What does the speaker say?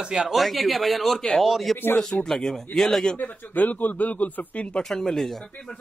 यार और क्या क्या भाईजान, और क्या? और ये पूरे सूट लगे हुए हैं, ये लगे बिल्कुल बिल्कुल 15% में ले जाए।